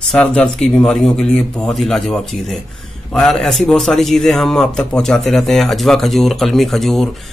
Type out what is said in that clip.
Sir दर्द की बीमारियों के लिए बहुत ही लाजवाब चीज़ है। और ऐसी बहुत सारी चीज़ें हम आप तक पहुंचाते रहते हैं। अजवा खजूर, कलमी खजूर,